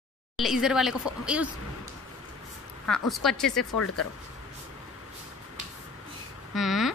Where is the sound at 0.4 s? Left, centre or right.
Centre.